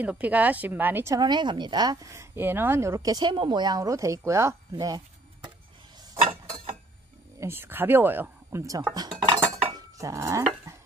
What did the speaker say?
높이가 102,000원에 갑니다. 얘는 이렇게 세모 모양으로 돼 있고요. 네. 가벼워요. 엄청. 자.